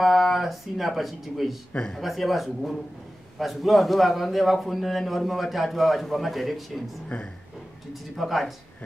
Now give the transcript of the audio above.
Vasina pachiitiko ichi. Vakasiya vazukuru. Vazukuru ava ndo vakange vakufonera nevarume vatatu ava vachibva madirections kuti tiri pakati.